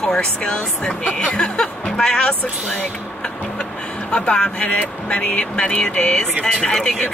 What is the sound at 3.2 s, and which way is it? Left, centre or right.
Music, left.